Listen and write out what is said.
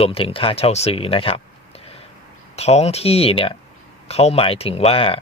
รวมถึงค่าเช่าซื้อนะครับ ท้องที่เนี่ย เขาหมายถึงว่า